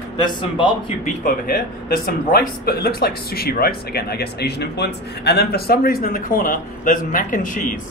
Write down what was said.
There's some barbecue beef over here. There's some rice, but it looks like sushi rice. Again, I guess Asian influence. And then for some reason in the corner, there's mac and cheese.